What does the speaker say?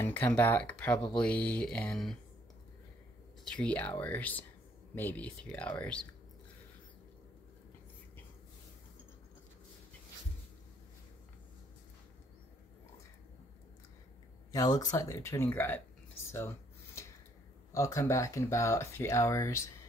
And come back probably in 3 hours, maybe 3 hours. Yeah, it looks like they're turning ripe. So I'll come back in about 3 hours.